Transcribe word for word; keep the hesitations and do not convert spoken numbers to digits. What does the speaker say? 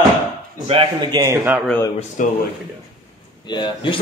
We're back in the game. Not really. We're still like. Yeah. You're